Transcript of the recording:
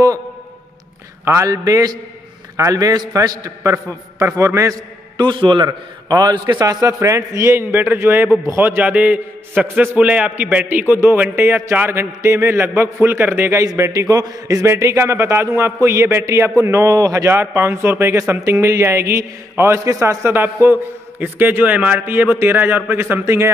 Always first performance to solar. और उसके साथ साथ फ्रेंड्स ये इन्वर्टर जो है वो बहुत ज़्यादा सक्सेसफुल है, आपकी बैटरी को 2 घंटे या 4 घंटे में लगभग फुल कर देगा इस बैटरी को। इस बैटरी का मैं बता दूं आपको, ये बैटरी आपको 9,500 रुपये के समथिंग मिल जाएगी। और इसके साथ साथ आपको इसके जो MRP है वो 13,000 रुपये के समथिंग है।